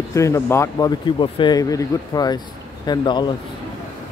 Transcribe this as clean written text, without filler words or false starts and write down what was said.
300 baht barbecue buffet, very good price, $10.